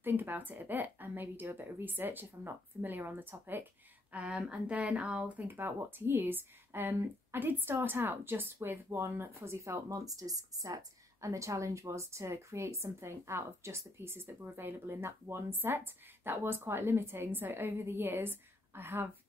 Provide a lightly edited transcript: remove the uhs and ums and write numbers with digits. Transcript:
Think about it a bit and maybe do a bit of research if I'm not familiar on the topic, and then I'll think about what to use. I did start out just with one Fuzzyfelt Monsters set, and the challenge was to create something out of just the pieces that were available in that one set. That was quite limiting, so over the years I have